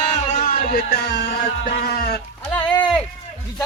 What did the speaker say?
વાગતા હતા. અલા એ.